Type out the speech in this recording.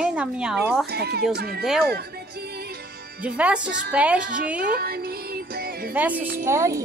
Na minha horta que Deus me deu, diversos pés de.